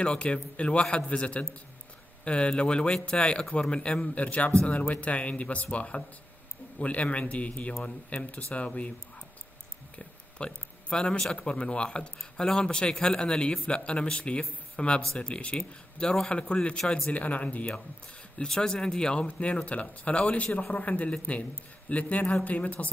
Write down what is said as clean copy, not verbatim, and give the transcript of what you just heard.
Okay، الواحد visited. لو ال weight تاعي أكبر من m ارجع، بس أنا ال weight تاعي عندي بس واحد، وال m عندي هي هون m تساوي واحد. Okay، طيب، فأنا مش أكبر من واحد. هلا هون بشيك هل أنا leaf؟ لا، أنا مش leaf، فما بصير لي إشي. بدي أروح على كل ال childs اللي أنا عندي إياهم. ال childs اللي عندي إياهم اثنين وثلاث. هلا أول إشي راح أروح عند الاثنين. الاثنين هاي قيمتها.